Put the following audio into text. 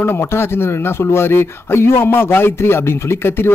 மொட்டை ராஜேந்திரன் என்ன சொல்லுவாரு, ஐயோ அம்மா காயத்ரி அப்படின்னு சொல்லி கத்திடுவாரு.